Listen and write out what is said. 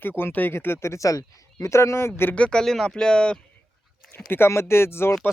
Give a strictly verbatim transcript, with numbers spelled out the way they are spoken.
की कोणतंही घेतलं तरी चालेल. मित्रांनो, एक दीर्घकालीन आपल्या पिकामध्ये जवळपास.